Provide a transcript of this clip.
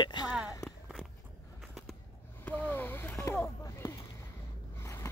Flat. Whoa, look at the little puppy.